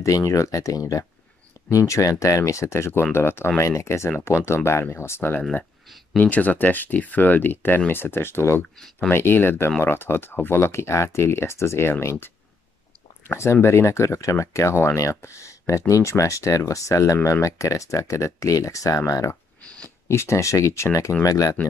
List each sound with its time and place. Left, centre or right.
0.0 s speech: left
3.6 s speech: left
6.1 s speech: left
8.7 s speech: centre
9.1 s speech: left
13.3 s speech: left
19.6 s a sound: centre
20.1 s speech: left